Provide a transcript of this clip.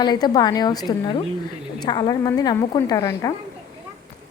అయితే బాగానే వస్తున్నారు, చాలా మంది నమ్ముకుంటారంట.